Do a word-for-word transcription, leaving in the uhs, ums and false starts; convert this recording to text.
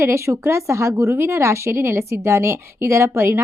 ಶುಕ್ರ ಸಹ ಗುರುವಿನ ರಾಶಿಯಲ್ಲಿ ನೆಲೆಸಿದ್ದಾನೆ. ಇದರ ಪರಿಣಾಮ.